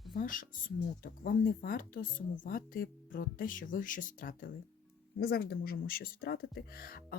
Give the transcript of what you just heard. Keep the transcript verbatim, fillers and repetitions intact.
Ваш смуток. Вам не варто сумувати про те, що ви щось втратили. Ми завжди можемо щось втратити.